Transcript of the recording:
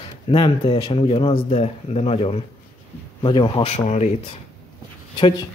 Nem teljesen ugyanaz, de nagyon, nagyon hasonlít. Úgyhogy.